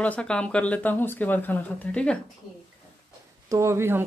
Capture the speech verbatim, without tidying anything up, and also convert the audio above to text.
थोड़ा सा काम कर लेता हूँ, उसके बाद खाना खाते हैं, ठीक है। ठीक है। तो अभी हम।